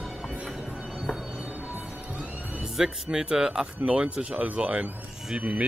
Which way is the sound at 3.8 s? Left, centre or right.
Right.